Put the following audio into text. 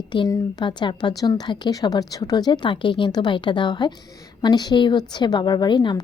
3 বা 4-5 জন থাকে, সবার ছোট যে তাকেই কিন্তু বাড়িটা দেওয়া হয়, মানে সেই হচ্ছে বাবার বাড়ি নাম।